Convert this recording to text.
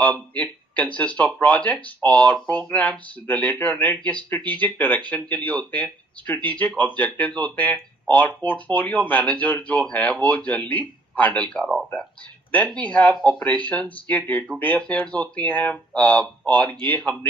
It consist of projects और programmes related on it. ये strategic direction के लिए होते हैं, स्ट्रेटेजिक ऑब्जेक्टिव्स होते हैं और पोर्टफोलियो मैनेजर जो है वो जनरली हैंडल कर रहा होता है। Then we have operations, ये day to day affairs होती हैं और ये हमने।